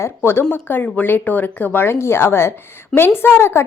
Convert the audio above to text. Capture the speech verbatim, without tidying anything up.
பொதுமக்கள் உள்ளிட்டோருக்கு வழங்கிய அவர், மின்சார.